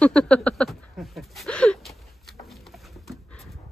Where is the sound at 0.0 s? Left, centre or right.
Centre.